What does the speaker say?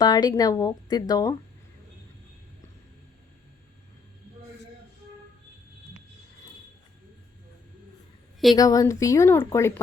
ಪಾಡಿಗೆ ನಾವು ಹೋಗ್ತಿದ್ದೋ. ಈಗ ಒಂದು ವ್ಯೂ ನೋಡ್ಕೊಳ್ಳಿಪ್ಪ.